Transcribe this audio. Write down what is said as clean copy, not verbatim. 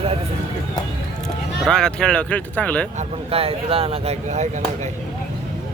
रागात खेळल्यावर खेळतं चांगलं. आपण काय तुला ना काय आहे का नाही काय.